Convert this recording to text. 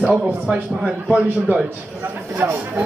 Auch auf zwei Sprachen, Polnisch und Deutsch.